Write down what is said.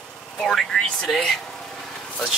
4 degrees today. Let's